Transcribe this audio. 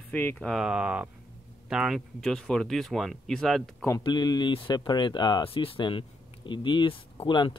Tank just for this one. It's a completely separate system. This coolant.